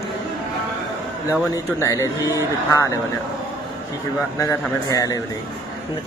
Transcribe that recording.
แล้ววันนี้จุดไหนเลยที่ผิดพลาดเลยวันเนี้ย ที่คิดว่าน่าจะทำให้แพ้เลยวันนี้?